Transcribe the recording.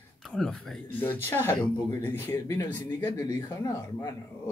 Con los Face. Lo echaron porque le dije, vino el sindicato y le dijo: no, hermano,